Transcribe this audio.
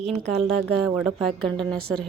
ಈಗಿನ ಕಾಲದಾಗ ಒಡಪು ಹಾಕಿ ಗಂಡನ ಹೆಸರು.